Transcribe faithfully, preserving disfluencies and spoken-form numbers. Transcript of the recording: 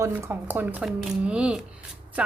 ตนของคนคนนี้